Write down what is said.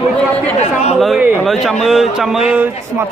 ឥឡូវចាំមើលស្មាត់។